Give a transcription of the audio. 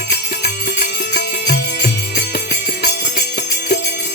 (no speech)